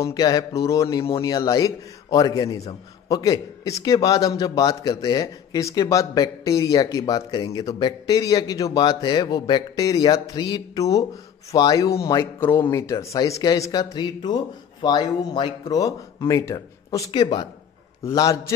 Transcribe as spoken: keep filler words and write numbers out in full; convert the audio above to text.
क्या है? Pleuropneumonia like organism. Okay, इसके बाद हम जब बात करते हैं कि इसके बाद बैक्टीरिया की बात करेंगे तो बैक्टीरिया की जो बात है वो bacteria three to five micrometer, size क्या है इसका? Three to five micrometer. उसके बाद लार्जेस्ट।